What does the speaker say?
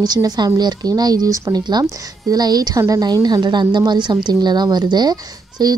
சின்ன ஃபேமிலியாக இருக்கீங்கன்னா இது யூஸ் பண்ணிக்கலாம். இதெல்லாம் 800 900 அந்த மாதிரி சம்திங்கில் தான் வருது. ஸோ.